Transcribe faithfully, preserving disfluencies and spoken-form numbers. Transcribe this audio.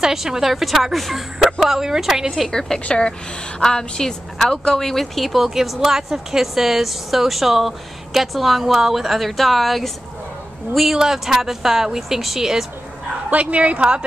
Session with our photographer while we were trying to take her picture. Um, she's outgoing with people, gives lots of kisses, social, gets along well with other dogs. We love Tabitha. We think she is like Mary Poppins.